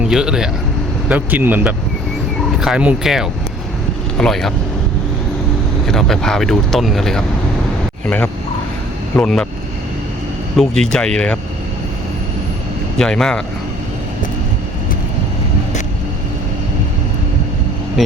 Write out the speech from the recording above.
เยอะเลยอะแล้วกินเหมือนแบบ คล้ายม่วงแก้ว อร่อยครับ เดี๋ยวเราไปพาไปดูต้นกันเลยครับ เห็นไหมครับ หล่นแบบ ลูกใหญ่ๆเลยครับ ใหญ่มาก